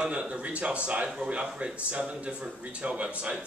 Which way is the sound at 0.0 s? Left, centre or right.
Right.